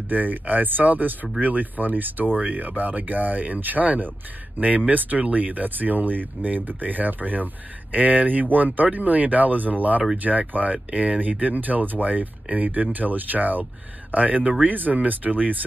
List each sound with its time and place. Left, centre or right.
0.1 s speech: right